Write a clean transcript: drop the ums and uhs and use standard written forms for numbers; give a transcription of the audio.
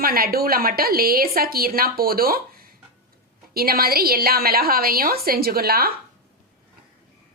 நடுவில் மட்டும் லேசாக கீறினா போதும். இந்த மாதிரி எல்லா மிளகாவையும் செஞ்சுக்கலாம்.